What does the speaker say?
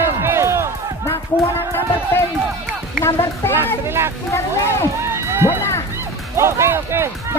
Nakuha ng number 10. Number 10. Relax, relax. Pinarle. Wala. Okay.